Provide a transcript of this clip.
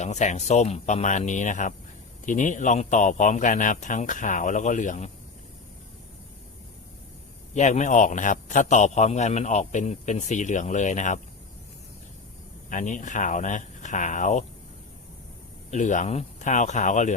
องแสงส้มประมาณนี้นะครับ ทีนี้ลองต่อพร้อมกันนะครับ ทั้งขาวแล้วก็เหลือง แยกไม่ออกนะครับ ถ้าต่อพร้อมกันมันออกเป็นสีเหลืองเลยนะครับ อันนี้ขาวนะ ขาว เหลือง ถ้าเอาขาวก็เหลือง